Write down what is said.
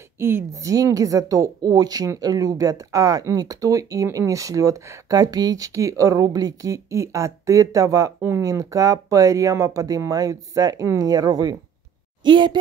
И деньги зато очень любят, а никто им не шлет копеечки, рублики. И от этого у Нинка прямо поднимаются нервы. И опять.